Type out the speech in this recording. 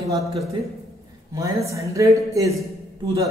बात करते हैं, -100 is to the.